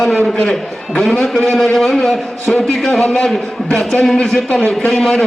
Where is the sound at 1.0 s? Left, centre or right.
Centre; by 4.9 s left.